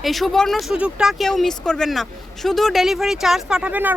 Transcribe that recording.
এই সুবর্ণ সুযোগটা কেউ মিস করবেন না। শুধু ডেলিভারি চার্জ পাঠাবেন আর।